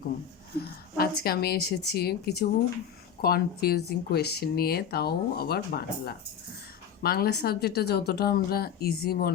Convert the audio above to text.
আজকে আমি এসেছি কিছু কনফিউজিং কোয়েশ্চেন নিয়ে, তাও আবার বাংলা। বাংলা সাবজেক্টটা যতটা আমরা ইজি মনে।